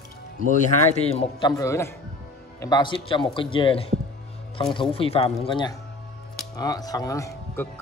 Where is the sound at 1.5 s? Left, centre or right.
Centre.